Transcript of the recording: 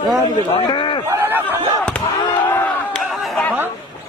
안 돼!